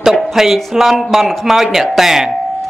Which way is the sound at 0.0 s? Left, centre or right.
Centre.